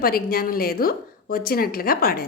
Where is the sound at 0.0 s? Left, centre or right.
Left.